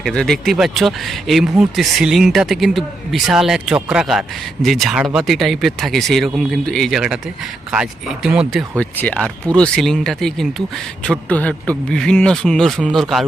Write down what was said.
তো দেখতেই পাচ্ছ এই মুহূর্তে সিলিংটাতে কিন্তু বিশাল এক চক্রাকার যে ঝাড়বাতি টাইপের থাকে সেই রকম কিন্তু এই জায়গাটাতে কাজ ইতিমধ্যে হচ্ছে। আর পুরো সিলিংটাতেই কিন্তু ছোট্ট ছোট্ট বিভিন্ন সুন্দর সুন্দর কারু।